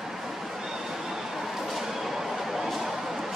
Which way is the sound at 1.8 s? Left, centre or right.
Centre.